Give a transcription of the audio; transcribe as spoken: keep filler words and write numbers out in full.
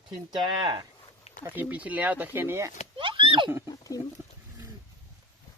ทินจ้า ทับทิมปีที่แล้วแต่แค่นี้ ทิม